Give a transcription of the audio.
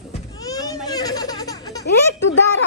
একটু দাঁড়া।